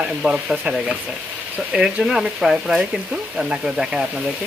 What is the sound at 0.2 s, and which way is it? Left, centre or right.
Speech, centre.